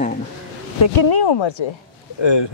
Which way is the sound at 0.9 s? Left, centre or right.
Left.